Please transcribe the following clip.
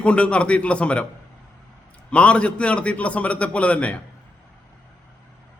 കൊണ്ട് നടത്തിയിട്ടുള്ള സമരം, മാറ് ചെത്തി നടത്തിയിട്ടുള്ള സമരത്തെ പോലെ തന്നെയാണ്.